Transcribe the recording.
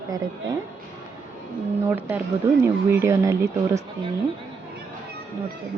ಇರುತ್ತೆ. ನೋಡ್ತಾ ಇರ್ಬೋದು ನೀವು, ವಿಡಿಯೋನಲ್ಲಿ ತೋರಿಸ್ತೀನಿ. ನೋಡ್ತಾ.